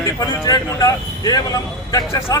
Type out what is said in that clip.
పనులు చేయకుండా కేవలం కక్ష.